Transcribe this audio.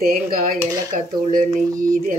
தேங்காய், ஏலக்காய் தூள், நெய் இது.